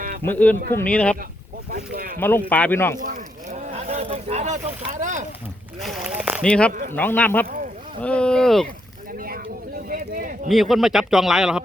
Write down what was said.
มื้ออื่นพรุ่งนี้นะครับ มาลงป่าพี่น้อง นี่ครับหนองน้ำครับ เออ มีคนมาจับจองหลายแล้วครับ